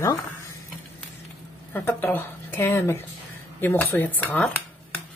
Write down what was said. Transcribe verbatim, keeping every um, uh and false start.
نقطعوه كامل des morceaux صغار.